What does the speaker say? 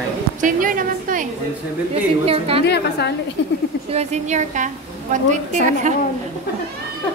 Senior naman to eh. 170. Senior ka? Hindi nakasali. Di ba senior ka? 120 ka. Sana all.